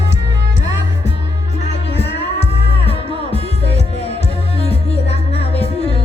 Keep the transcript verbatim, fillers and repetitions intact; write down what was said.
ครับ ชาชามอบพิเศษแด่ เอฟ ซี ที่รักหน้าเวที